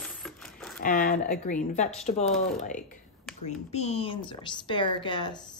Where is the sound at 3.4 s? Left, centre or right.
Left.